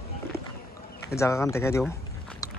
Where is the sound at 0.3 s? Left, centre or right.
Centre.